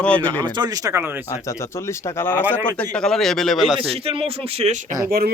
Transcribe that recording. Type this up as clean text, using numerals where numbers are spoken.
সবই linen. 40টা colour রয়েছে। আচ্ছা আচ্ছা, 40টা কালার আছে, প্রত্যেকটা কালার অ্যাভেলেবেল আছে। শীতের মৌসুম শেষ, এখন গরমের।